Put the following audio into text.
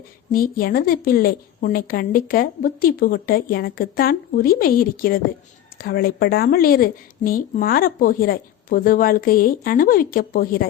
நீ எனது பிள்ளை. உன்னை கண்டிக்க புத்தி புகட்ட எனக்குத்தான் உரிமை இருக்கிறது. கவலைப்படாமல் இரு. நீ மாறப்போகிறாய். புது வாழ்க்கையை அனுபவிக்கப் போகிறாய்.